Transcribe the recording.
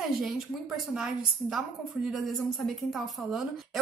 Gente, muito personagem, isso me dá uma confundida, às vezes eu não sabia quem tava falando. Eu